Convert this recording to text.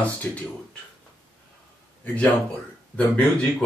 Constitute. Example, the music.